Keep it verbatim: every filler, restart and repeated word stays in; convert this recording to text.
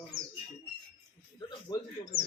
বলছি।